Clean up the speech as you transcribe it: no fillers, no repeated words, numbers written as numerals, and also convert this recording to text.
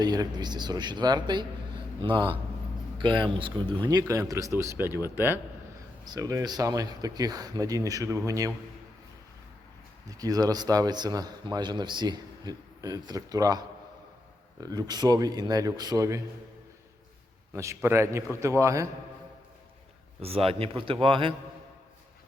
Y244 на КМовському двигуні КМ385ВТ. Це один із самих таких надійніших двигунів, який зараз ставиться майже на всі трактора люксові і нелюксові. Значить, передні противаги, задні противаги.